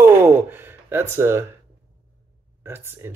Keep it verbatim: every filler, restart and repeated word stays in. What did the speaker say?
Oh, that's a, that's interesting.